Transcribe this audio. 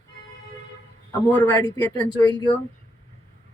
આ મોરવાળી પેટર્ન જોઈ લ્યો.